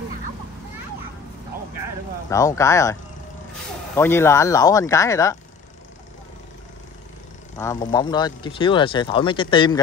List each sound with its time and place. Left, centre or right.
2.2 s speech: centre
7.5 s speech: centre